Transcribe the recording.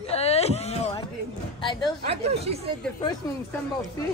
No, I didn't. I know she I thought she said the first one was something about fish.